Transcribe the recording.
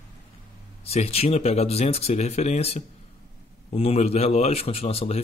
Certina PH200, que seria a referência, o número do relógio, continuação da